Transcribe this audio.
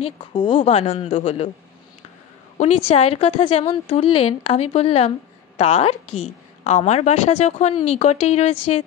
খুব আনন্দ হলো। উনি চায়ের কথা যেমন তুললেন, আমি বললাম, তার কি, আমার বাসা যখন নিকটেই রয়েছে।